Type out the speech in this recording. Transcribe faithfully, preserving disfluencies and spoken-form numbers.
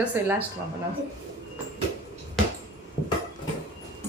રસોઈ લાસ્ટમાં બનાવું.